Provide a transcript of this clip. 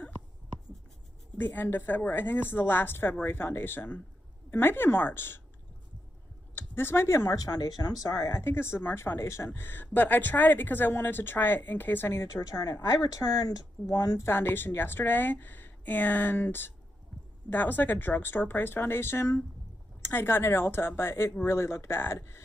The end of February. I think this is the last February foundation. It might be a March. This might be a March foundation. I'm sorry. I think this is a March foundation. But I tried it because I wanted to try it in case I needed to return it. I returned one foundation yesterday, and that was like a drugstore priced foundation. I'd gotten it at Ulta, but it really looked bad.